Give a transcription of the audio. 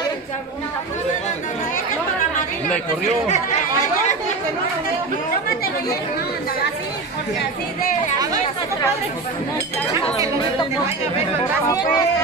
Le corrió. Tómatelo, no, así, porque así es nuestra. Así es.